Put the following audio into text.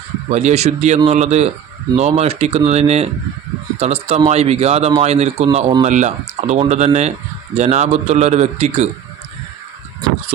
വലിയ ശുദ്ധി എന്നുള്ളത് നോമനുഷ്ഠിക്കുന്നതിന് തടസ്സമായി വിഘാതമായി നിൽക്കുന്ന ഒന്നല്ല. അതുകൊണ്ട് തന്നെ ജനാബത്തുള്ള ഒരു വ്യക്തിക്ക്.